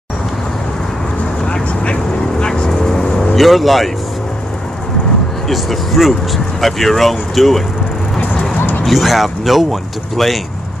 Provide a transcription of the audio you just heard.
Your life is the fruit of your own doing. You have no one to blame.